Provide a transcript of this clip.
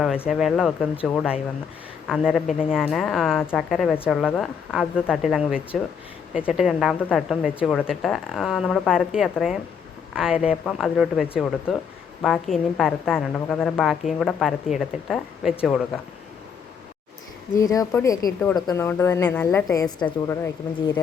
വെച്ചാൽ വെള്ളമൊക്കെ ഒന്ന് ചൂടായി വന്ന്. അന്നേരം പിന്നെ ഞാൻ ചക്കര വെച്ചുള്ളത് അത് തട്ടിലങ്ങ് വെച്ചു. വെച്ചിട്ട് രണ്ടാമത്തെ തട്ടും വെച്ച് കൊടുത്തിട്ട് നമ്മൾ പരത്തി അത്രയും ഇലയപ്പം അതിലോട്ട് വെച്ച് കൊടുത്തു. ബാക്കി ഇനിയും പരത്താനുണ്ട്. നമുക്കന്നേരം ബാക്കിയും കൂടെ പരത്തിയെടുത്തിട്ട് വെച്ച് കൊടുക്കാം. ജീരകപ്പൊടിയൊക്കെ ഇട്ട് കൊടുക്കുന്നതുകൊണ്ട് തന്നെ നല്ല ടേസ്റ്റാണ് ചൂടോടെ കഴിക്കുമ്പം.